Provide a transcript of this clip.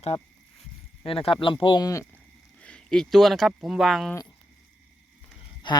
ครับ นี่นะครับลำโพง อีกตัวนะครับ ผมวาง ห